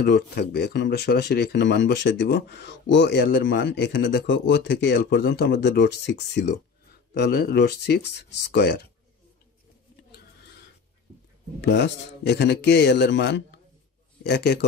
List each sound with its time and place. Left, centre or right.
0.0 s speech: left
11.6 s speech: left